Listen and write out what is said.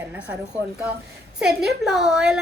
นะคะ ทุกคนก็เสร็จเรียบร้อย